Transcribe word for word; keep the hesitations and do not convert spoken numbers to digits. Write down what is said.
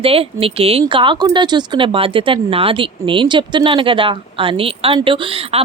అదే నీకేం కాకుండా చూసుకునే బాధ్యత నాది, నేను చెప్తున్నాను కదా అని అంటూ ఆ.